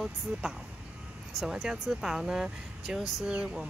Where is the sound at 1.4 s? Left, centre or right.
Centre.